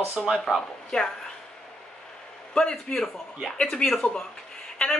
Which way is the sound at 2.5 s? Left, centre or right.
Centre.